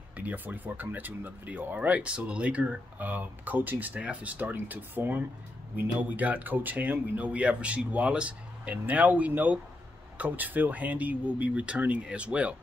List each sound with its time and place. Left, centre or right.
0.2 s speech: right